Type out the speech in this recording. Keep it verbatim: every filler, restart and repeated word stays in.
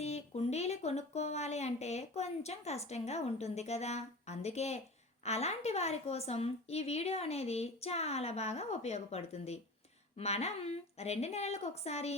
కుండీలు కొనుక్కోవాలి అంటే కొంచెం కష్టంగా ఉంటుంది కదా. అందుకే అలాంటి వారి కోసం ఈ వీడియో అనేది చాలా బాగా ఉపయోగపడుతుంది. మనం రెండు నెలలకు ఒకసారి.